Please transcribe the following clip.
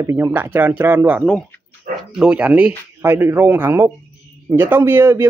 ពីខ្ញុំដាក់ច្រើនច្រើននោះដូចអានេះហើយដូចរោងខាងមុខនិយាយទៅវា។